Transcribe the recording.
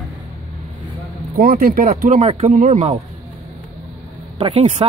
Com a temperatura marcando normal. Para quem sabe.